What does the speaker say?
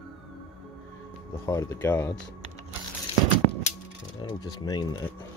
The height of the guards. That'll just mean that.